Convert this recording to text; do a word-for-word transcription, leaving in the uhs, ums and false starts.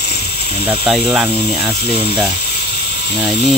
Honda Thailand ini asli Honda. Nah, ini.